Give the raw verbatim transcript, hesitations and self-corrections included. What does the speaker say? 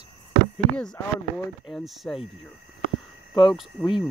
He is our Lord and Savior. Folks, we